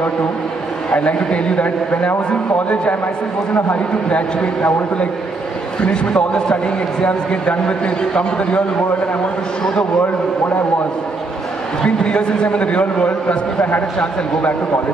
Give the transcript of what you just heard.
Or two. I'd like to tell you that when I was in college, I myself was in a hurry to graduate. I wanted to like finish with all the studying, exams, get done with it, come to the real world, and I wanted to show the world what I was. It's been 3 years since I'm in the real world. Trust me, if I had a chance, I'll go back to college.